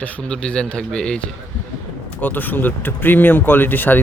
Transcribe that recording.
একটা সুন্দর ডিজাইন থাকবে। এই যে কত সুন্দর একটা প্রিমিয়াম কোয়ালিটি শাড়ি।